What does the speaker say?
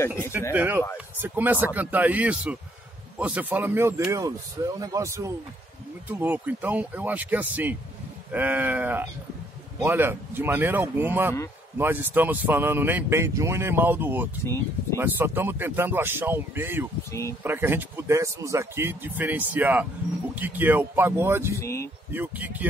Gente, né, entendeu? Rapaz? Você começa a cantar isso, você fala, meu Deus, é um negócio muito louco. Então, eu acho que é assim, olha, de maneira alguma, nós estamos falando nem bem de um e nem mal do outro. Sim, sim. Nós só estamos tentando achar um meio para que a gente pudéssemos aqui diferenciar o que que é o pagode e o que que